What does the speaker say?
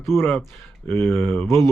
Вологи.